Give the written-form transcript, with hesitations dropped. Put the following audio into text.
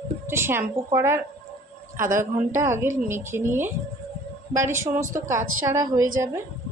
তো শ্যাম্পু করার আধা ঘন্টা আগে মেখে নিয়ে বাড়ির সমস্ত কাজ সারা হয়ে যাবে।